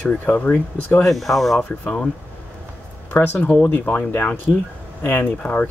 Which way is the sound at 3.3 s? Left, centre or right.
Centre.